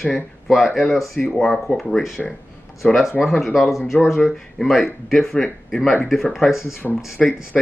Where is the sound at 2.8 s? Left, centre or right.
Left.